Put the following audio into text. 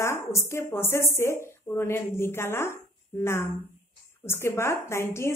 उसके प्रोसेस से उन्होंने निकाला नाम। उसके बाद 19।